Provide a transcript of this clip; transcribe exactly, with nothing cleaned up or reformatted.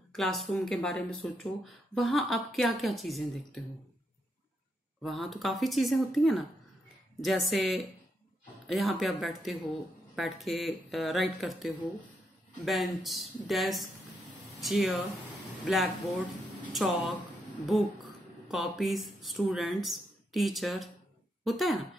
Classroom के बारे में सोचो, वहां आप क्या क्या चीजें देखते हो? वहां तो काफी चीजें होती हैं ना। जैसे यहाँ पे आप बैठते हो, बैठ के राइट करते हो, bench, desk, chair, black board, chalk, book, copies, students, teacher होता है ना।